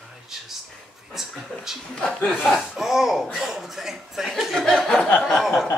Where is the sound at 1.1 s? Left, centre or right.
Centre.